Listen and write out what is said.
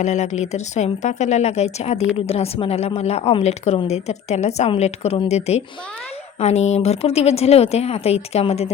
लागली. तर स्वयंपाकाला लागायच्या आधी रुद्रांश म्हणाला, मला ऑमलेट करून दे, तर त्यालाच ऑमलेट करून देते. आणि भरपूर दिवस झाले होते आता इतक्यामध्ये.